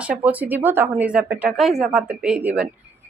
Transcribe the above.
পৌঁছে দিব, তখন হিজাবের টাকা হিজাব হাতে পেয়ে দিবেন।